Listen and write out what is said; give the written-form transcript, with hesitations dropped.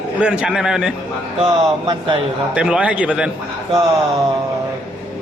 เลื่อนชั้นได้ไหมวันนี้ ก็มั่นใจอยู่ครับ เต็ม100ให้กี่เปอร์เซ็นต์ ก็